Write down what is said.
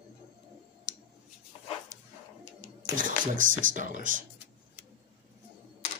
It costs like $6.